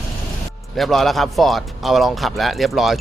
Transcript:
เรียบร้อยแล้วครับ Ford เอามาลองขับแล้วเรียบร้อย